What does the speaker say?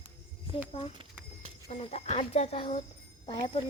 ते पहा, पण आता आत जात आहोत, पाया पडलो.